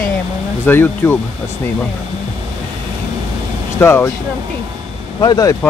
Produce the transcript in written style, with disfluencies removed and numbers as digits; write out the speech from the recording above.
Za YouTube da snimam. Šta? Hoćeš nam ti? Hajde daj pa.